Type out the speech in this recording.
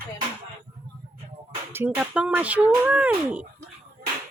ถึงกับต้องมาช่วย